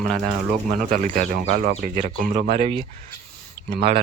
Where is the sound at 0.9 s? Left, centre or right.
Right.